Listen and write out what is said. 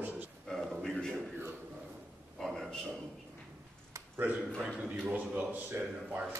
The leadership here on that some. President Franklin D. Roosevelt said in a fireside.